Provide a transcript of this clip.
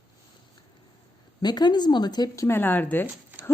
Mekanizmalı tepkimelerde